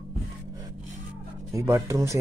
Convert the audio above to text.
ഈ ബട്ടറും.